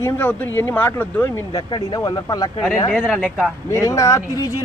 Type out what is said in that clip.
హింస వద్దు, ఇవన్నీ మాటలొద్దు. మీరు లెక్క అడిగినా 100 రూపాయలు లెక్క అడిగినా. అరే లేదురా లెక్క. మీరు ఇంకా 3G.